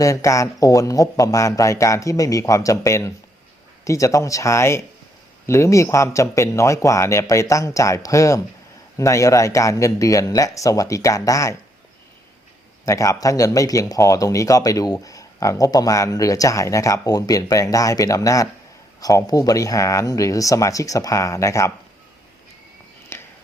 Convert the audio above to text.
นินการโอนงบประมาณรายการที่ไม่มีความจำเป็น ที่จะต้องใช้ หรือมีความจำเป็นน้อยกว่าเนี่ยไปตั้งจ่ายเพิ่ม ในรายการเงินเดือนและสวัสดิการได้ นะครับถ้าเงินไม่เพียงพอตรงนี้ก็ไปดู งบประมาณเหลือจ่ายนะครับโอนเปลี่ยนแปลงได้เป็นอำนาจของผู้บริหารหรือสมาชิกสภานะครับ